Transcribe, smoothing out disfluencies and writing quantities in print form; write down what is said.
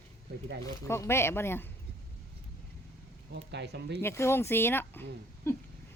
เพื่อสิได้รถ คอกแบะบ่เนี่ย คอกไก่ซอมบี้ อย่าคือห้องสีเนาะ อืม